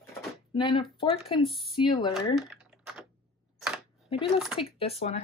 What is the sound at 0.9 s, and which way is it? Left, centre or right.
Speech, centre.